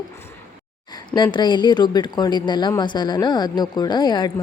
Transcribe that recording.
ನಂತರ ಇಲ್ಲಿ ರುಬ್ಬಿಟ್ಕೊಂಡಿದ್ನೆಲ್ಲ ಮಸಾಲಾನ ಅದನ್ನು ಕೂಡ ಆ್ಯಡ್.